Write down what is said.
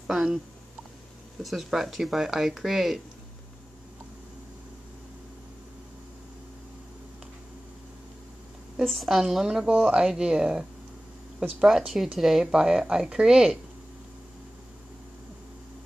Fun. This is brought to you by iCreate. This unlimitable idea was brought to you today by iCreate.